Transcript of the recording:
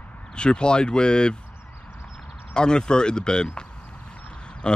She replied with, I'm going to throw it in the bin. And I